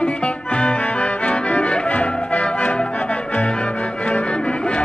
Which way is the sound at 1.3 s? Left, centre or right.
Left.